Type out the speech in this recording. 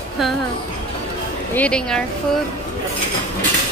Eating our food.